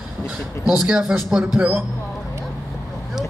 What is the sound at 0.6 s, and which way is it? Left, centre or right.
Speech, centre.